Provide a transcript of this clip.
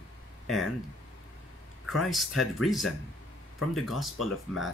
And Christ had risen, from the Gospel of Matthew.